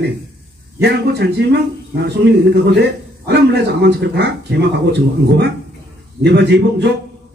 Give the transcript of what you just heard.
Iarangko chanchiming, na·songni neng·nikakode, alamala ja·man chakgrika, kema ka·bo angkoba. Indiba jeba ong·jok,